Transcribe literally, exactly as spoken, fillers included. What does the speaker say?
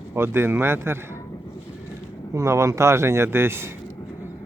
Один метр. Ну, навантаження десь.